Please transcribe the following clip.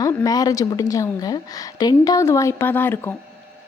Marriage முடிஞ்சவங்க ரெண்டாவது வாய்ப்பாக தான் இருக்கும்.